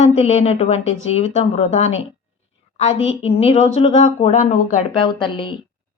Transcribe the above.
లేనటువంటి జీవితం వృధానే. అది ఇన్ని రోజులుగా కూడా నువ్వు గడిపావు తల్లి.